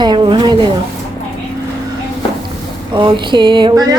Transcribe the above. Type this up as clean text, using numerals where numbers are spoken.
งมาให้เลยเหรอ โอเคอุ๊ย